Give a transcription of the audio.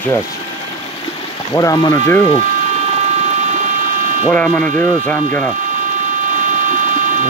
Just what I'm gonna do is I'm gonna